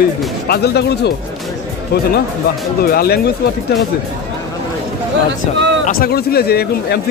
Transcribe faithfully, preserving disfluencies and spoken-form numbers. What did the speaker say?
পাজলটা করেছো? হয়েছে না? বাহ, আর ল্যাঙ্গুয়েজ পেপার ঠিকঠাক আছে? আচ্ছা, আশা করেছিলে যে এরকম এমসি?